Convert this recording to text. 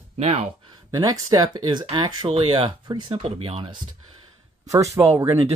Now, the next step is actually pretty simple, to be honest. First of all, we're going to